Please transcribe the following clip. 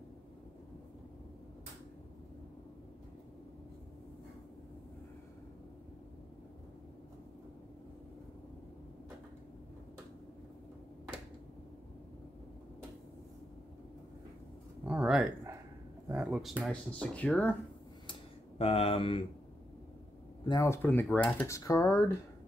All right, that looks nice and secure. Now let's put in the graphics card.